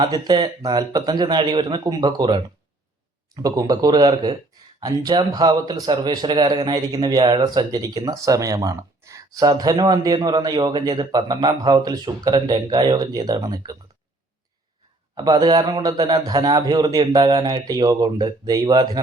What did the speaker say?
ആദ്യത്തെ 45 നാഴിക വരുന്ന കുംഭക്കൂറാണ്. അപ്പോൾ കുംഭക്കൂറുകാർക്ക് അഞ്ചാം ഭാവത്തിൽ സർവേശ്വരകാരകനായിരിക്കുന്ന വ്യാഴം സഞ്ചരിക്കുന്ന സമയമാണ്. സധനു അന്ത്യം എന്ന് പറയുന്ന യോഗം ചെയ്ത് 12-ാം ഭാവത്തിൽ ശുക്രൻ രംഗായോഗം ചെയ്താണ് നിൽക്കുന്നത്. അപ്പോൾ അത് കാരണം കൊണ്ട് തന്നെ ധനാഭിവൃദ്ധി ഉണ്ടാകാനായിട്ട് യോഗമുണ്ട്. ദൈവാധീനം.